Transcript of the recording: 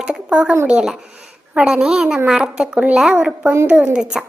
போக முடியலை. உடனே அந்த மரத்துக்குள்ளே ஒரு பொந்து இருந்துச்சாம்.